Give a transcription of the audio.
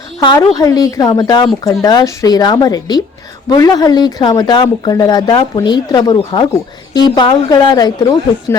ಹಾರೋಹಳ್ಳಿ ಗ್ರಾಮದ ಮುಖಂಡ ಶ್ರೀರಾಮರೆಡ್ಡಿ, ಬುಳ್ಳಹಳ್ಳಿ ಗ್ರಾಮದ ಮುಖಂಡರಾದ ಪುನೀತ್ ರವರು ಹಾಗೂ ಈ ಭಾಗಗಳ ರೈತರು ಹೆಚ್ಚಿನ